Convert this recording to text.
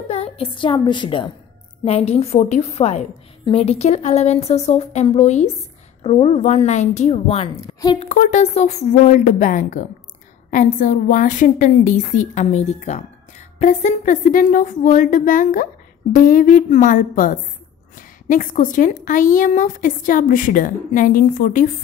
Bank established 1945. Medical allowances of employees, Rule 191. Headquarters of World Bank. Answer Washington DC, America. Present President of World Bank, David Malpass. Next question, IMF established 1945.